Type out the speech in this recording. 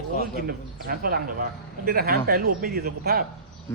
โอ้ยกินแบบอาหารฝรั่งเหรอวะมันเป็นอาหารแปรรูปไม่ดีสุขภาพ